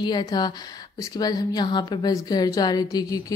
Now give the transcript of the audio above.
लिया था। उसके बाद हम यहाँ पर बस घर जा रहे थे क्योंकि।